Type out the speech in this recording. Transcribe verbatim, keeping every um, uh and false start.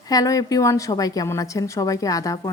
Hello everyone, সবাই কেমন আছেন? সবাইকে আদাব।